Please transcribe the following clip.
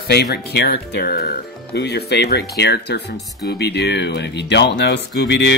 Favorite character? Who's your favorite character from Scooby-Doo? And if you don't know Scooby-Doo,